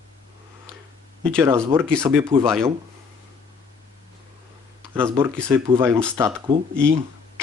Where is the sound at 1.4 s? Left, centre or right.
Centre.